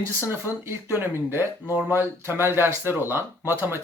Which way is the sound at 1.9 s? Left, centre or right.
Right.